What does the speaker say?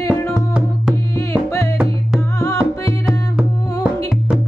चरणों के प्रताप रहूंगी।